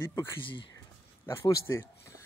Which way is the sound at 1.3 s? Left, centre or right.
Left.